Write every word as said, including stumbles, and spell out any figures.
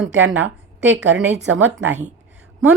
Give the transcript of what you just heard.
त्यांना ते करणे जमत नाही. म्हणून.